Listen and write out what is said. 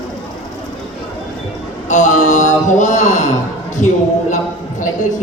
เพราะว่า คิวรับ character คิ